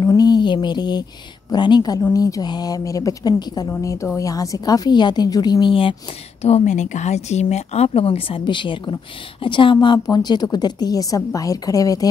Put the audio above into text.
Colony, ये मेरी पुरानी कॉलोनी जो है, मेरे बचपन की कॉलोनी, तो यहाँ से काफ़ी यादें जुड़ी हुई हैं। तो मैंने कहा जी मैं आप लोगों के साथ भी शेयर करूँ। अच्छा, हम वहाँ पहुँचे तो कुदरती ये सब बाहर खड़े हुए थे।